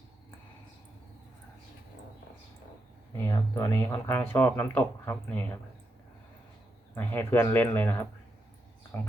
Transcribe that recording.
นี่ครับ ตัวนี้ค่อนข้างชอบน้ำตกครับนี่ครับ ไม่ให้เพื่อนเล่นเลยนะครับ